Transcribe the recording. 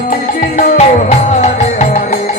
Krishna Hare Hare.